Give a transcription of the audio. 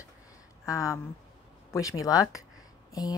Wish me luck.